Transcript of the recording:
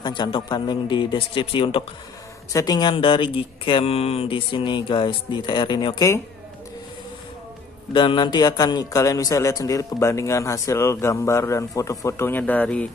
Akan cantumkan link di deskripsi untuk settingan dari Gcam di sini guys, di TR ini, oke? Dan nanti akan kalian bisa lihat sendiri perbandingan hasil gambar dan foto-fotonya dari